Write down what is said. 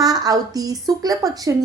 આવતી શુક્લ પક્ષની.